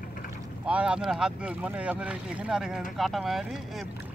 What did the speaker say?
আর আপনার হাত মানে আপনার এখানে আর এখানে কাটা মারি।